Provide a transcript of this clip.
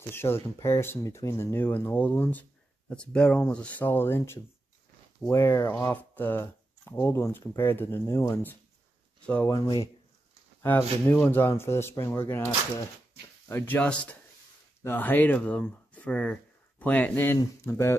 To show the comparison between the new and the old ones. That's about almost a solid inch of wear off the old ones compared to the new ones. So when we have the new ones on for this spring, we're going to have to adjust the height of them for planting in about.